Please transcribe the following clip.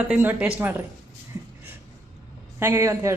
ತಿಂದು ನೋಡಿ ಟೇಸ್ಟ್ ಮಾಡಿರಿ, ಹೆಂಗೆ ಅಂತ ಹೇಳಿ.